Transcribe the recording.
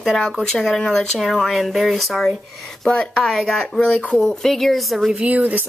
That out, go check out another channel. I am very sorry. But I got really cool figures to review. This